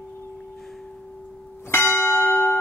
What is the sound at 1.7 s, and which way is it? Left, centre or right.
Church bell, left.